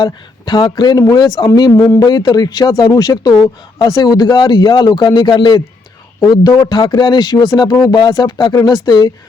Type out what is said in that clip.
ठाकरेंमुळेच आम्ही मुंबईत रिक्षा चालवू शकतो, असे उद्गार या लोकांनी काढलेत. उद्धव ठाकरे आणि शिवसेना प्रमुख बाळासाहेब ठाकरे नसते.